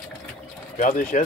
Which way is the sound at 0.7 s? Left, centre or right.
Left.